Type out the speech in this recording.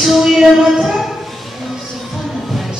Sourit le matin, on se fane.